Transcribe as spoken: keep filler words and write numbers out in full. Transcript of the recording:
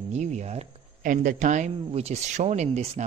New York, and the time which is shown in this now.